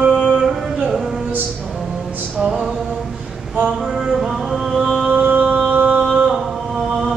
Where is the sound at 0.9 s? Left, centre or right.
Centre.